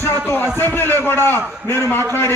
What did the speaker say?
అసెంబ్లీలో కూడా నేను మాట్లాడి.